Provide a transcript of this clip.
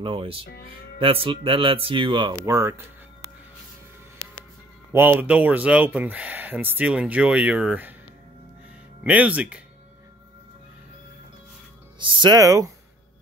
Noise. That lets you work while the door is open and still enjoy your music. So.